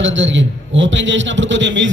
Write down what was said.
జరిగింది. ఓపెన్ చేసినప్పుడు కొద్దిగా.